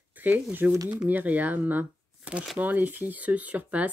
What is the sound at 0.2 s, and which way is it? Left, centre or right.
Speech, right.